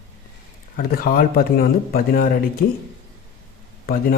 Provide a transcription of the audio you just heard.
அடுத்து ஹால் பார்த்திங்கன்னா வந்து 16 அடிக்கு 14.